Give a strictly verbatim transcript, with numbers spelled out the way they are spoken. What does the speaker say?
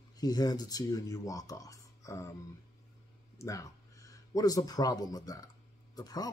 He hands it to you and you walk off. Um, now, what is the problem with that? The problem